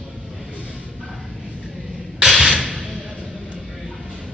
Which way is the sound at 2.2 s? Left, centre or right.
Centre.